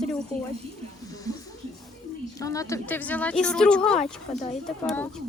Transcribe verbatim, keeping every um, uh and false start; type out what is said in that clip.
Стрюгувати. Вона ти, ти взяла І цю ручку? стругачка, да, і така ручка.